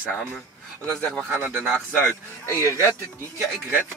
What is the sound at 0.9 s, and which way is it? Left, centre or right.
Speech, centre.